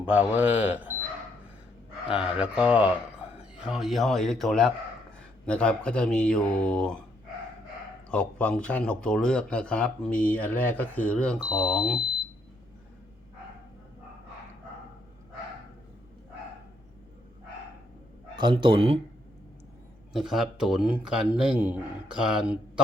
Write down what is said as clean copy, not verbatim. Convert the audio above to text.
Power แล้วก็ ยี่ห้อ Electrolux นะครับ ก็จะมีอยู่ 6 ฟังก์ชัน 6 ตัวเลือกนะครับ มีอันแรกก็คือเรื่องของ การตุ๋น นะครับ ตุ๋นการนึ่ง การ